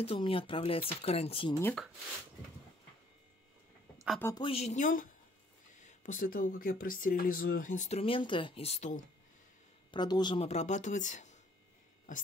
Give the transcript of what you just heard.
Это у меня отправляется в карантинник. А попозже днем, после того, как я простерилизую инструменты и стол, продолжим обрабатывать.